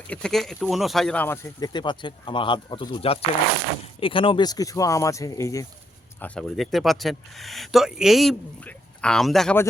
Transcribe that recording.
এর থেকে একটু অন্য সাইজের আম আছে, দেখতে পাচ্ছেন, আমার হাত অত দূর যাচ্ছে না। এখানেও বেশ কিছু আম আছে, এই যে আশা করি দেখতে পাচ্ছেন। তো এই আম দেখাবার।